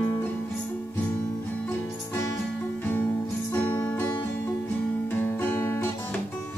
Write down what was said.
(no speech)